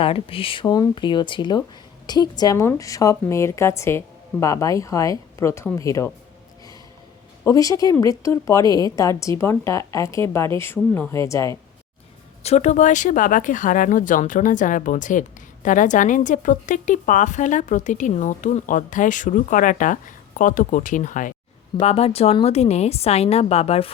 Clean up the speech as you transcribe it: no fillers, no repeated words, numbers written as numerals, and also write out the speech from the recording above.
তার ভীষণ প্রিয় ছিল, ঠিক যেমন সব মেয়ের কাছে বাবাই হয় প্রথম হিরো। অভিষেকের মৃত্যুর পরে তার জীবনটা একেবারে শূন্য হয়ে যায়। ছোট বয়সে বাবাকে হারানোর যন্ত্রণা যারা বোঝেন, তারা জানেন যে প্রত্যেকটি পা ফেলা, প্রতিটি নতুন অধ্যায় শুরু করাটা কত কঠিন হয়। বাবার জন্মদিনে সাইনা বাবার।